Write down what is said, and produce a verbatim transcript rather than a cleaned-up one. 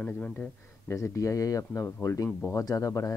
Management है। जैसे D I I अपना होल्डिंग बहुत ज़्यादा बढ़ाया।